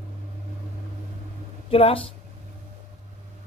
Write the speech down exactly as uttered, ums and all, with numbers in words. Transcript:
Jelas?